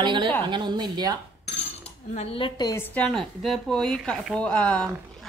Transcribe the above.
അങ്ങനെ ഒന്നുമില്ല. നല്ല ടേസ്റ്റാണ്. ഇത് പോയി.